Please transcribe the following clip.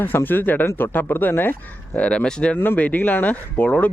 സംശയിച്ച ചേട്ടൻ തൊട്ടപ്പുറത്ത് തന്നെ രമേശ് ചേട്ടനും വെയിറ്റിങ്ങിലാണ്. പോളോട്.